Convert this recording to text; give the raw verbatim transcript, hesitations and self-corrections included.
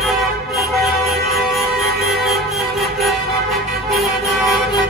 (no speech)